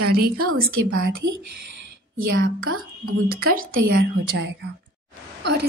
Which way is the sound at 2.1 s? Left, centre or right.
Right.